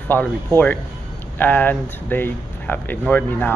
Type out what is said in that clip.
Filed a report, and they have ignored me now.